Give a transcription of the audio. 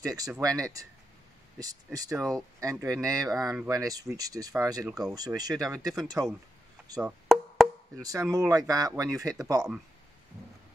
Of when it is still entering there and when it's reached as far as it'll go. So it should have a different tone. So it'll sound more like that when you've hit the bottom.